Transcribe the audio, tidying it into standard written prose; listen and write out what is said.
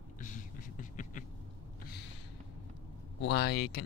Why can